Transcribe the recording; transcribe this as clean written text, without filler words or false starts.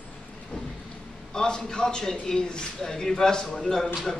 Art and culture is universal and knows no